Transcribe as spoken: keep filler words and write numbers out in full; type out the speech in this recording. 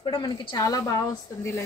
కూడా మనకి చాలా బాగా వస్తుంది.